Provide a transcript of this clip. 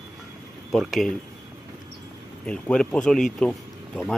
Porque el cuerpo solito toma.